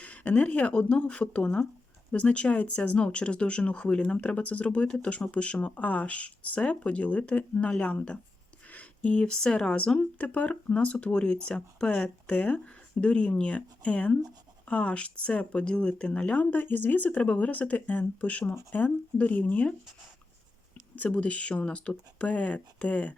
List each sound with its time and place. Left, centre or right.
0.0 s speech: centre
20.9 s speech: centre